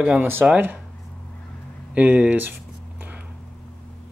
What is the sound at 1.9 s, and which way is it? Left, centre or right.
Speech, right.